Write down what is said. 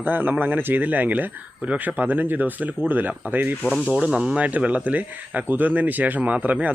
അത് നമ്മളങ്ങനെ ചെയ്തില്ല എങ്കിൽ ഒരുപക്ഷെ 15 ദിവസത്തിൽ കൂടുതലാവും. അതായത് ഈ പുറം തോട് നന്നായിട്ട് വെള്ളത്തിൽ കുതിർന്നതിന് ശേഷം മാത്രമേ.